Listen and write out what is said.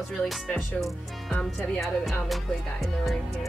Was really special to be able to include that in the room here.